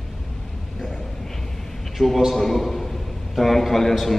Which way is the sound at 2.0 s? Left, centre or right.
Centre.